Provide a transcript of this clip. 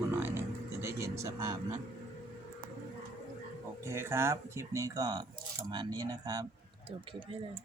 หน่อยหนึ่งจะได้เห็นสภาพนะ โอเคครับ คลิปนี้ก็ประมาณนี้นะครับ จบคลิปให้เลย